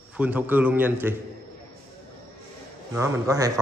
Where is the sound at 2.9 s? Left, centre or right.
Centre.